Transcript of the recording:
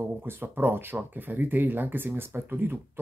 Con questo approccio anche Fairy Tail, anche se mi aspetto di tutto.